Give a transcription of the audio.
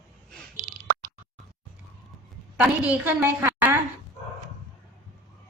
ตอนนี้ดีขึ้นไหมคะ